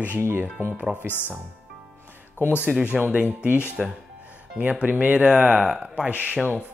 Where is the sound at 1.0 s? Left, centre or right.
Left.